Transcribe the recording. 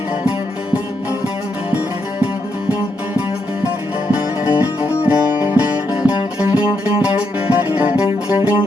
(no speech)